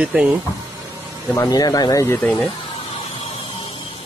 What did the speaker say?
တိမ်ဒီမှာမြင်တဲ့အတိုင်းပဲရေတိမ်တယ်။